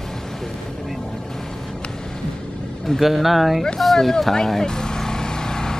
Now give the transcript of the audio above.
Good night. Sleep time.